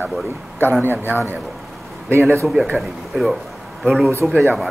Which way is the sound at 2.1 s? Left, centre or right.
Right.